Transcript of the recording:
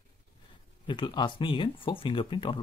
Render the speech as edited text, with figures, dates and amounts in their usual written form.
It will ask me again for fingerprint unlock.